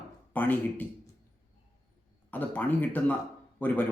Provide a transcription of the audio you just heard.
പണി കിട്ടി. അത് പണി കിട്ടുന്ന ഒരു പരിപാടി.